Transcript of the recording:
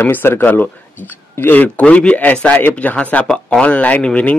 Rummy circle हो, ये कोई भी ऐसा ऐप जहां से आप ऑनलाइन विनिंग।